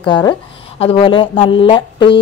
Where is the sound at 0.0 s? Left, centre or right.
Centre.